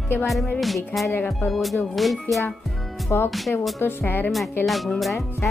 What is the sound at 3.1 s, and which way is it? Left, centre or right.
Speech, left.